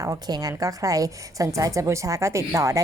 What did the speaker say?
โอเคงั้นก็ใครสนใจจะบูชาก็ติดต่อได้